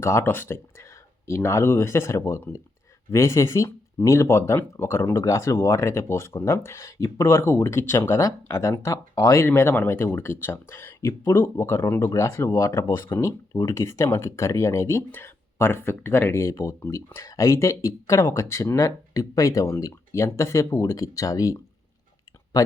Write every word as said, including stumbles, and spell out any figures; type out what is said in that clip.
ఘాటు వస్తాయి. ఈ నాలుగు వేస్తే సరిపోతుంది. వేసేసి నీళ్ళు పోద్దాం. ఒక రెండు గ్లాసులు వాటర్ అయితే పోసుకుందాం. ఇప్పటి వరకు ఉడికిచ్చాం కదా, అదంతా ఆయిల్ మీద మనమైతే ఉడికిచ్చాం. ఇప్పుడు ఒక రెండు గ్లాసులు వాటర్ పోసుకుని ఉడికిస్తే మనకి కర్రీ అనేది పర్ఫెక్ట్గా రెడీ అయిపోతుంది. అయితే ఇక్కడ ఒక చిన్న టిప్ అయితే ఉంది. ఎంతసేపు ఉడికించాలి?